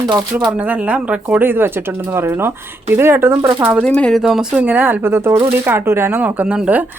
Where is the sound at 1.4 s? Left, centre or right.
Right.